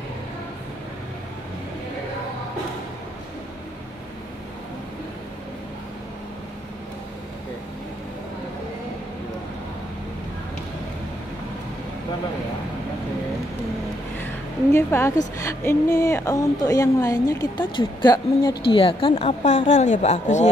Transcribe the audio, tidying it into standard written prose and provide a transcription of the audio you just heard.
Nggih Pak Agus, ini untuk yang lainnya kita juga menyediakan aparel ya Pak Agus.